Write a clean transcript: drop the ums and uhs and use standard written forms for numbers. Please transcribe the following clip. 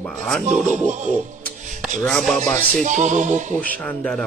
Andoroboko. Rababa Setoroboko Shandara.